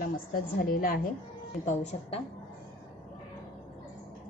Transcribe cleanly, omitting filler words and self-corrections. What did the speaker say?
मस्तच झालेला आहे, तुम्ही पाहू शकता.